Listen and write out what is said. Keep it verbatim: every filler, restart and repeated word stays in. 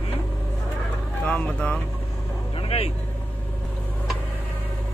काम बताओ। गई।